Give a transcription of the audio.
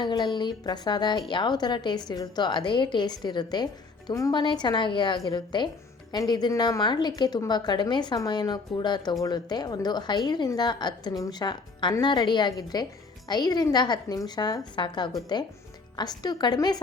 ಗಳಲ್ಲಿ ಪ್ರಸಾದ ಯಾವ ಥರ ಟೇಸ್ಟ್ ಇರುತ್ತೋ ಅದೇ ಟೇಸ್ಟ್ ಇರುತ್ತೆ, ತುಂಬಾ ಚೆನ್ನಾಗಿ ಆಗಿರುತ್ತೆ. ಆ್ಯಂಡ್ ಇದನ್ನು ಮಾಡಲಿಕ್ಕೆ ತುಂಬ ಕಡಿಮೆ ಸಮಯನೂ ಕೂಡ ತಗೊಳ್ಳುತ್ತೆ. ಒಂದು 5ರಿಂದ 10 ನಿಮಿಷ ಅನ್ನ ರೆಡಿಯಾಗಿದ್ದರೆ 5ರಿಂದ 10 ನಿಮಿಷ ಸಾಕಾಗುತ್ತೆ. ಅಷ್ಟು ಕಡಿಮೆ.